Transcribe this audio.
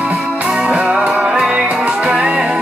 Darling, stand.